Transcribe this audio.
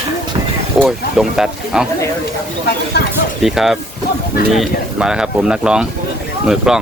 โอ้ยดงตัด เอา ดีครับ วันนี้มาแล้วครับผมนักร้อง มือกล้อง